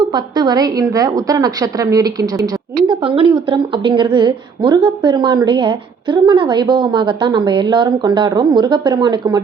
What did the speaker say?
10 வரை இந்த உத்தர நட்சத்திரம் நீடிக்கின்றது. இந்த பங்குனி உத்திரம் அப்படிங்கிறது முருகப்பெருமானுடைய திருமண வைபவமாகத்தான் நம்ம எல்லாரும் கொண்டாடுறோம். முருகப்பெருமானுக்கு.